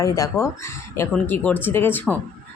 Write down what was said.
দেখো এখন কি করছি দেখেছো?